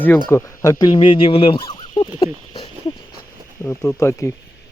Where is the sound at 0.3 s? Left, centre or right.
Centre.